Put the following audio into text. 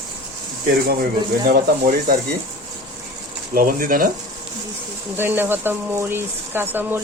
কিরকম হইব? ধনিয়া পাতা, মরিচ আর কি লবণ দিতে না? ধনিয়া পাতা, মরিচ, কাঁচা মরিচ।